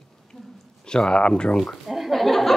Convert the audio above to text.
So I'm drunk.